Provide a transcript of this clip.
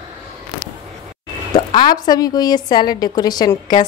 तो आप सभी को ये सैलेड डेकोरेशन कैसा